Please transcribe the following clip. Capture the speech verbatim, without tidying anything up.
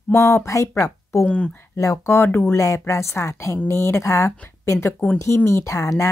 มอบให้ปรับปรุงแล้วก็ดูแลปราสาทแห่งนี้นะคะ เป็นตระกูลที่มีฐานะ